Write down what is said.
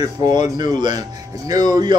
For Newland, New York.